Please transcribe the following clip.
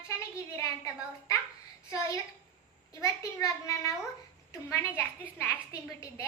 ಚೆನ್ನಾಗಿದ್ದೀರಾ ಅಂತ ಭಾವಿಸ್ತಾ, ಸೊ ಇವತ್ತಿನ ವ್ಲಾಗ್ನ ನಾವು ತುಂಬಾ ಜಾಸ್ತಿ ಸ್ನ್ಯಾಕ್ಸ್ ತಿನ್ಬಿಟ್ಟಿದ್ದೆ.